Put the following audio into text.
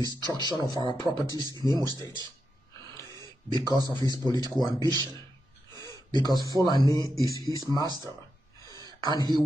Destruction of our properties in Imo State because of his political ambition, because Fulani is his master and he